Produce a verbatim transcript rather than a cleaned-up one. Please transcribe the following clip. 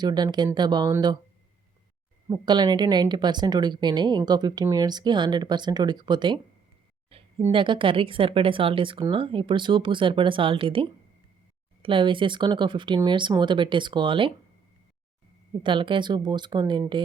చూడడానికి ఎంత బాగుందో. ముక్కలు అనేటివి నైంటీ పర్సెంట్ ఉడికిపోయినాయి. ఇంకో ఫిఫ్టీన్ మినిట్స్కి హండ్రెడ్ పర్సెంట్ ఉడికిపోతాయి. ఇందాక కర్రీకి సరిపడే సాల్ట్ వేసుకున్నా, ఇప్పుడు సూప్కి సరిపడే సాల్ట్ ఇది. ఇట్లా వేసేసుకొని ఒక ఫిఫ్టీన్ మినిట్స్ మూత పెట్టేసుకోవాలి. ఈ తలకాయ సూప్ పోసుకొని తింటే.